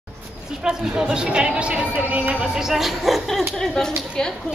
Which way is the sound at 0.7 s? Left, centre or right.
Centre.